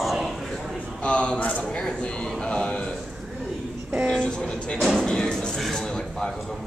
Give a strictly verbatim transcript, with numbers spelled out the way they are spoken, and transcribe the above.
Um, apparently, uh, they're just gonna take them here since there's only like five of them.